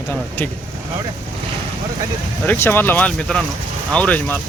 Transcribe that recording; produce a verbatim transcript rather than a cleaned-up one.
मित्रांनो, ठीक आहे. रिक्षामधला माल मित्रांनो, आवरेज माल.